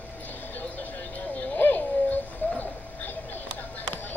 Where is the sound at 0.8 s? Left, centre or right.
Left.